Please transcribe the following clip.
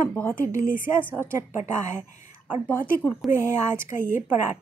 बहुत ही डिलीशियस और चटपटा है और बहुत ही कुरकुरे है आज का ये पराठा।